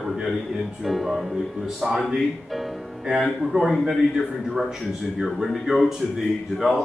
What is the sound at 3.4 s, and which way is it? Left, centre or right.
A man's voice, centre.